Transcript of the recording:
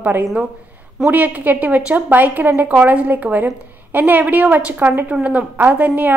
പറയുന്നു. മുടിയൊക്കെ കെട്ടിവെച്ച് ബൈക്കിൽ എന്റെ കോളേജിലേക്ക് വരും. എന്നെ എവിടെയോ വച്ച് കണ്ടിട്ടുണ്ടെന്നും അത് തന്നെയാണ്.